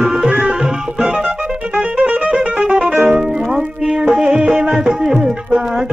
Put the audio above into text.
मौकियां दे वस।